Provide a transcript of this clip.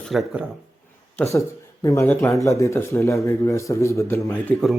Subscribe करा. तसंच मी माझ्या क्लायंटला देत असलेल्या वेगवेगळ्या सर्व्हिसबद्दल माहिती करून.